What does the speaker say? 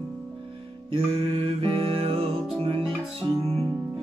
Je wilt me niet zien.